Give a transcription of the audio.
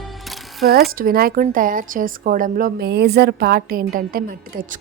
First వినాయకుడిని తయారు చేసుకోవడంలో మేజర్ పార్ట్ ఏంటంటే మట్టి.